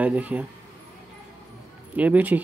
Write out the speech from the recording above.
है, देखिए ये भी ठीक।